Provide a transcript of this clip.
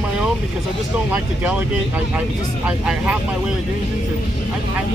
My own because I just don't like to delegate. I have my way of doing things, and I